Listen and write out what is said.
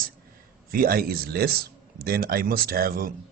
Vi is less, then I must have a